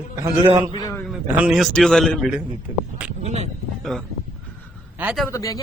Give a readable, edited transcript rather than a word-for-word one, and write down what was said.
এখন যদি এখন নিউজ টিউজ আইলে ভিডিও দিতে। হ্যাঁ, তো।